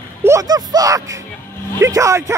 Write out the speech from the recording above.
What the fuck? You can't.